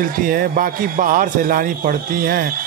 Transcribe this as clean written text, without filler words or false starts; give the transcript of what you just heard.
मिलती हैं, बाकी बाहर से लानी पड़ती हैं।